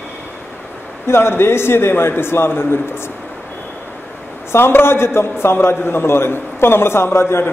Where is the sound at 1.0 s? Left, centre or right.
Left.